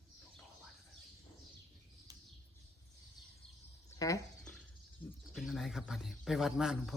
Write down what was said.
ฮะ เป็นอะไรครับบัดนี้ไปวัดมาหลวงพ่อ